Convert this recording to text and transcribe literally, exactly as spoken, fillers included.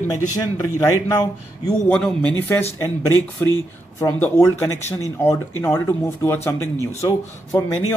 Magician, right now you want to manifest and break free from the old connection in order in order to move towards something new. So for many